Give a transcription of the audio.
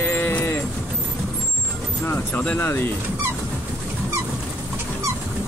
那桥在那里。